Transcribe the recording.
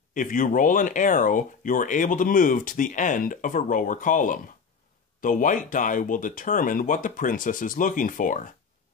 If you roll an arrow, you are able to move to the end of a row or column. The white die will determine what the princess is looking for.